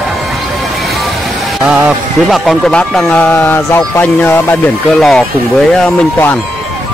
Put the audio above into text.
Quý bà con cô bác đang dạo quanh bãi biển Cửa Lò cùng với Minh Toàn.